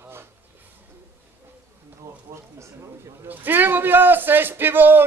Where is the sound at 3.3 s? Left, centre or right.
Right.